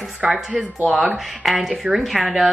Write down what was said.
Subscribe to his blog, and if you're in Canada,